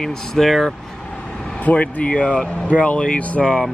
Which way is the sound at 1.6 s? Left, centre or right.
Left.